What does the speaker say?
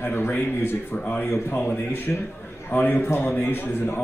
At Array Music for Audio Pollination. Audio Pollination is an